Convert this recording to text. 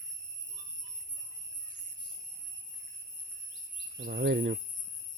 അതാ വരുന്നു.